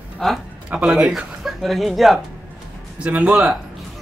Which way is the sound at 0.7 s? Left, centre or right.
Centre.